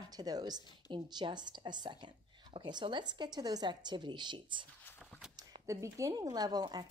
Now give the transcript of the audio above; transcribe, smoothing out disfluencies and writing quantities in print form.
To those in just a second. Okay, so let's get to those activity sheets. The beginning level